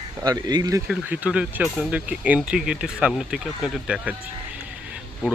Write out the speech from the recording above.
আর এই লেকের ভিতরে হচ্ছে আপনাদেরকে এন্ট্রি গেটের সামনে থেকে আপনাদের দেখাচ্ছি পুরো।